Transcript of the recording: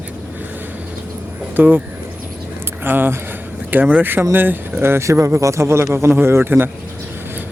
তো ক্যামেরার সামনে সেভাবে কথা বলা কখনো হয়ে ওঠে না।